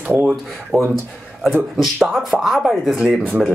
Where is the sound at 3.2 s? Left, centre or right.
Right.